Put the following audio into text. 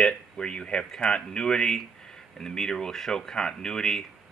Where you have continuity, and the meter will show continuity.